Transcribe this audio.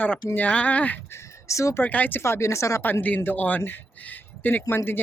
Sarap niya. Super, kahit si Fabio nasarapan din doon. Tinikman din niya.